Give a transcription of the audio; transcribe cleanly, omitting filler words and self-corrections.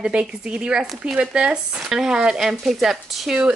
The baked ziti recipe with this. Went ahead and picked up 2